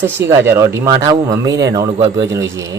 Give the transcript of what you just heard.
18ကကြတော့ဒီမှာထားဖို့မမေ့နဲ့နော်လို့ကပြောချင်လို့ရှိရင်။